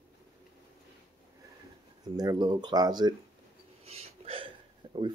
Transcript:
And their little closet. We